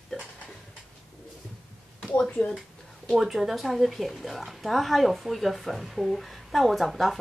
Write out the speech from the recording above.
的，我觉得算是便宜的啦。然后它有附一个粉扑，但我找不到粉。